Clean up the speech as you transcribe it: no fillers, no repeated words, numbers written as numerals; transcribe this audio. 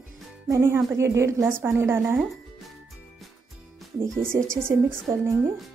मैंने यहाँ पर ये 1.5 गिलास पानी डाला है। देखिए इसे अच्छे से मिक्स कर लेंगे।